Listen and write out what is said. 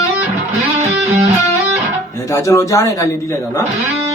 အဲဒါကျွန်တော်ကြားတဲ့အတိုင်းလေးတီးလိုက်တာနော်။